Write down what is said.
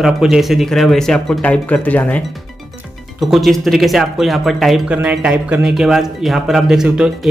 आपको जैसे दिख रहा है वैसे आपको टाइप करते जाना है। तो कुछ इस तरीके से आपको यहाँ पर टाइप करना है। टाइप करने के बाद यहाँ पर आप देख सकते हो।